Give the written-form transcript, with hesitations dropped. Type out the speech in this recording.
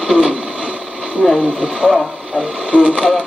Suna yin fitowa.